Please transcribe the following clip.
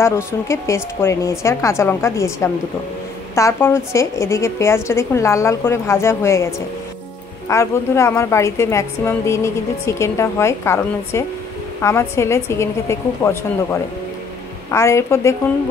রসুনকে paste করে নিয়েছি, আর কাঁচা লঙ্কা দিয়েছিলাম দুটো। তারপর হচ্ছে এদিকে পেঁয়াজটা দেখুন লাল লাল করে ভাজা হয়ে গেছে। আর বন্ধুরা, আমার বাড়িতে ম্যাক্সিমাম দিনই কিন্তু চিকেনটা হয়, কারণ হচ্ছে আমার ছেলে চিকেন খেতে খুব পছন্দ করে। আর এরপর দেখুন।